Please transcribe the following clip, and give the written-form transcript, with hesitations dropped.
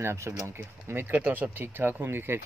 आप सब लोगों के उम्मीद करता हूँ सब ठीक ठाक होंगे, खैर।